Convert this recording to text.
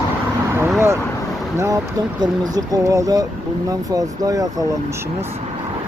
Valla ne yaptın? Kırmızı kovada bundan fazla yakalamışsınız.